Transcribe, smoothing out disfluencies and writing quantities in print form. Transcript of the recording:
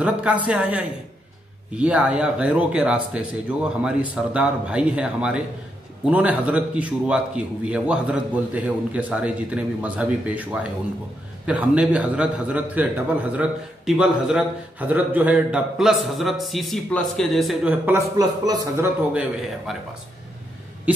हजरत कहाँ से आया? ये आया गैरों के रास्ते से। जो हमारी सरदार भाई है हमारे, उन्होंने हजरत की शुरुआत की हुई है, वो हजरत बोलते हैं उनके सारे जितने भी मजहबी पेशवा है उनको। फिर हमने भी हजरत हजरत से डबल हजरत, टिबल हजरत, हजरत जो है प्लस हजरत, सीसी प्लस के जैसे जो है plus plus plus हजरत हो गए हुए हैं हमारे पास।